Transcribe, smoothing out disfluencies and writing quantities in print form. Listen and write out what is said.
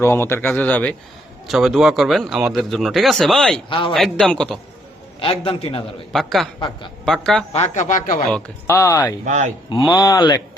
রহমতের কাজে যাবে। সবাই দোয়া করবেন আমাদের জন্য, ঠিক আছে ভাই? হ্যাঁ ভাই। একদম কত? একদম 3000 ভাই। পাক্কা? পাক্কা। পাক্কা? পাক্কা পাক্কা ভাই। ওকে ভাই। ভাই। মাল একটা।